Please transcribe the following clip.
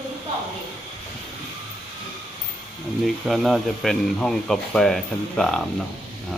อันนี้ก็น่าจะเป็นห้องกาแฟชั้น3เนาะนะฮะ